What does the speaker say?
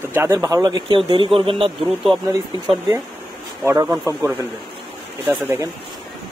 তো যাদের ভালো লাগে কেউ দেরি করবেন না, দ্রুত আপনার স্ক্রিনশট দিয়ে অর্ডার কনফার্ম করে ফেলবেন। এটা আছে দেখেন।